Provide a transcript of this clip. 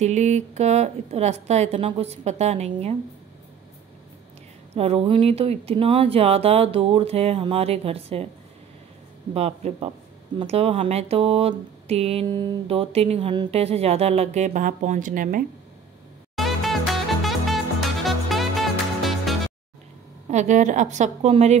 दिल्ली का रास्ता इतना कुछ पता नहीं है। रोहिणी तो इतना ज़्यादा दूर थे हमारे घर से, बाप रे बाप, मतलब हमें तो 2-3 घंटे से ज़्यादा लग गए वहाँ पहुँचने में। अगर आप सबको मेरी